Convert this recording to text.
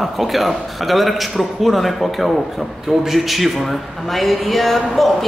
Qual que é a galera que te procura, né? Qual que é o objetivo, né? A maioria, bom,